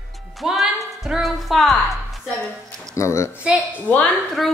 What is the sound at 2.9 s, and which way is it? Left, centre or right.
Speech, left.